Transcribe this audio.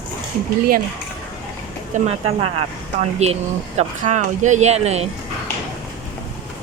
อิมพีเรียน จะมาตลาดตอนเย็นกับข้าวเยอะแยะเลย